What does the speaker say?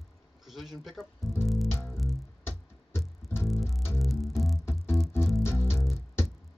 Precision pickup.